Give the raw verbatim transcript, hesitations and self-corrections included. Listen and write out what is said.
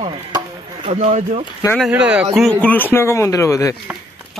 ନା ନା, ସେଇଟା କୃଷ୍ଣଙ୍କ ମନ୍ଦିର ବୋଧେ।